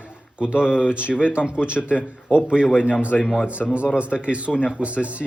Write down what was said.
Куди, чи ви там хочете опиленням займатися. Ну, зараз такий сонях усе.